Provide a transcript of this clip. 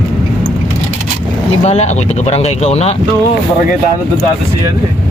Di bala, ako taga barangay ka una. Ito, barangay tanod doon dati siya eh.